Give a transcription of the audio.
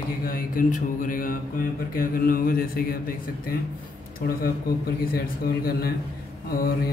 का icon show करेगा। आपको यहाँ पर क्या करना होगा, जैसे कि आप देख सकते हैं थोड़ा सा आपको ऊपर की साइड स्क्रॉल करना है और।